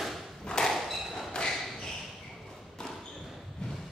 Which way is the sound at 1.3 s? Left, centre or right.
Left.